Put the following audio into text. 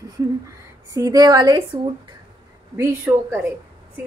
सीधे वाले सूट भी शो करे।